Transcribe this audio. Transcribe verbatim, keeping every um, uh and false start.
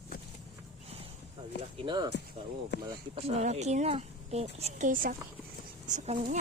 Ang laki na. Oo, malaki pa sa akin. Malaki na. Kay- Kaysa sa kanya.